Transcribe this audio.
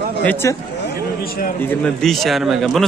Necha? 25,5 ekan. Buni.